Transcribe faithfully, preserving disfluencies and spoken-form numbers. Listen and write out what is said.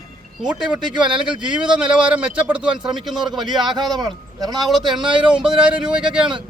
കൂട്ടിമുട്ടിക്കുവാൻ അല്ലെങ്കിൽ ജീവിത നിലവാരം മെച്ചപ്പെടുത്തുവാൻ ശ്രമിക്കുന്നവർക്ക് വലിയ ആഘാതമാണ്. എറണാകുളത്ത് എണ്ണായിരം ഒമ്പതിനായിരം രൂപയ്ക്കൊക്കെയാണ്.